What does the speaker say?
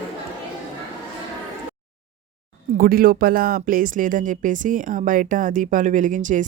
గుడి లోపల ప్లేస్ లేదని చెప్పేసి బయట దీపాలు వెలిగించేసి.